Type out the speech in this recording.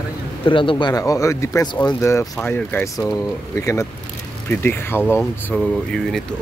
Tergantung bara. Oh, it depends on the fire, guys. So we cannot predict how long. So you need to.